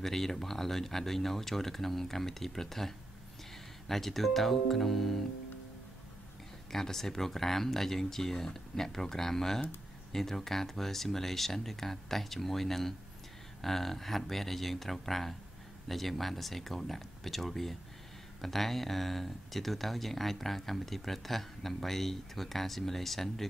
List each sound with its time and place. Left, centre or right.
0.0 s speech: centre
3.9 s speech: centre
6.7 s speech: centre